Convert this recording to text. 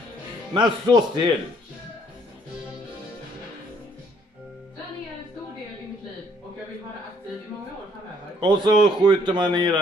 Men stå still! Träning är en stor del i mitt liv och jag vill vara aktiv i många år framöver. Och så skjuter man i.